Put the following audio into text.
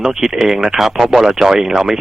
ต้องคิดเองนะครับ เพราะบลจเองเราไม่